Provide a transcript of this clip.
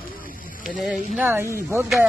དེ་ནས་ཡིན་ན་ཨི་བོདྷ་ག་ཡ།